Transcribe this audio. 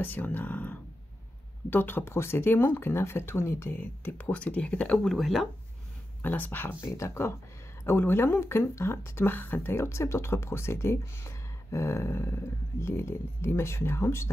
Si on a d'autres procédés، ممكن فاتوني des procédés هكذا أول وهله على صباح ربي، d'accord؟ أول وهله ممكن تتمخخ نتايا وتصيب d'autres procédés اللي ما شفناهمش.